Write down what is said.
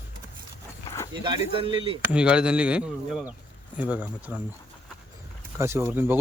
ही गाडी चढलेली. ही गाडी जनली काय? हे बघा. हे बघा मित्रांनो, काशी वगैरे तुम्ही बघू.